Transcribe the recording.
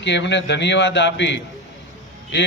કે એમને ધન્યવાદ આપી. એ.